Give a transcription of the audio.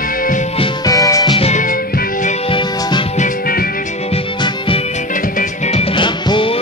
I'm poor.